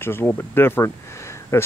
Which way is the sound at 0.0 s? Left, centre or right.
Left.